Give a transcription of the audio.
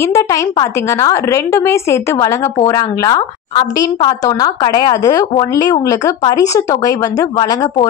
இந்த டைம் பார்த்தீங்கன்னா ரெண்டுமே சேர்த்து வழங்க போகிறாங்களா அப்படின்னு பார்த்தோன்னா கிடையாது. ஒன்லி உங்களுக்கு பரிசு தொகை வந்து வழங்க.